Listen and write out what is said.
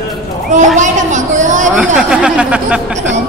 Rồi quay nè mọi người ơi, bây giờ tổ chức.